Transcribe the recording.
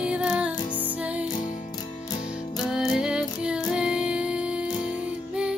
The same. But if you leave me.